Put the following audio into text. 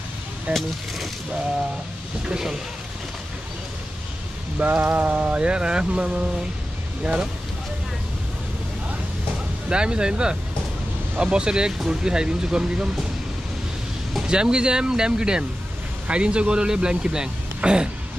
दामी बा स्पेसल बा यार, आमामा यार दामी छ नि त। अब बसेर एक घुर्की खाइदिन्छु कम कि कम। ज्याम कि ज्याम, ड्याम कि ड्याम खाइदिन्छ गोरुले, ब्ल्याङ्क कि ब्ल्याङ्क।